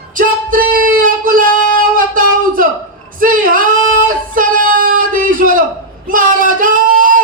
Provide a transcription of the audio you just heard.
क्षत्रिय कुलावतांस सिंहासनाधीश्वर महाराजा.